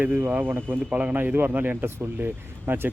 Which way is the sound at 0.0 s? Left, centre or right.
Right.